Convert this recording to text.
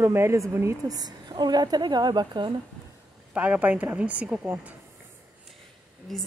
Bromélias bonitas. É um lugar até legal, é bacana. Paga pra entrar 25 conto.